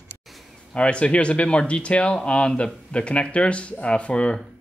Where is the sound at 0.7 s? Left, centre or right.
Left.